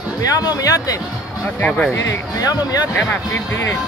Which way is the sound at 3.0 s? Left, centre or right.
Left.